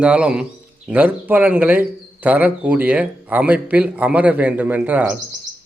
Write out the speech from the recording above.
இருந்தாலும் நற்பலன்களை தரக்கூடிய அமைப்பில் அமர வேண்டுமென்றால்.